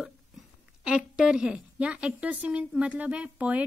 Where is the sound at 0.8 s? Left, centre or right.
Centre.